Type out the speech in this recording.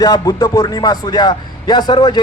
द्या, बुद्ध पौर्णिमा असू द्या, या सर्व.